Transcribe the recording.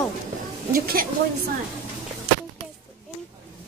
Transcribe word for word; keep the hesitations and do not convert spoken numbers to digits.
You can't go inside.